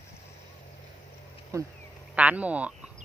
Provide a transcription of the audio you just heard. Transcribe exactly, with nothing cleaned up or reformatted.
คุณตาลหม้อ